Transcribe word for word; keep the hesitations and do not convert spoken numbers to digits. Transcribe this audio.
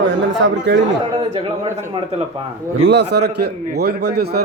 M L A ಸಾಹೇಬ್ರು ಕೇಳೀನಿ. ಮಾತಾಡೋದೇ ಜಗಳ ಮಾಡ್ದಂಗೆ ಮಾಡ್ತಿಲ್ಲಪ್ಪ. ಇಲ್ಲ ಸರ್, ಕೇ ಹೋಗಿ ಬಂದೀವಿ ಸರ್.